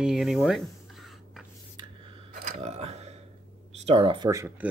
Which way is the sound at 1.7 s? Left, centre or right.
Centre.